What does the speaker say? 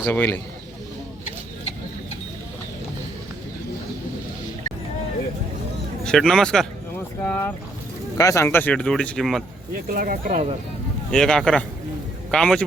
बैल आहे. शेठ नमस्कार. नमस्कार. काय सांगता शेठ जोडीची किंमत? 1,11,000. 1.11. कामाची.